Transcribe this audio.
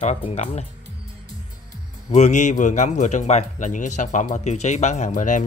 Các bác cùng ngắm này. Vừa nghi vừa ngắm vừa trưng bày là những cái sản phẩm và tiêu chí bán hàng bên em.